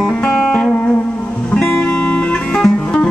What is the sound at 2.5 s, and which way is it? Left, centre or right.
Music, centre.